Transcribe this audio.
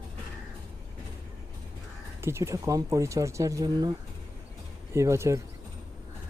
কিছুটা কম পরিচর্যার জন্য এবছর।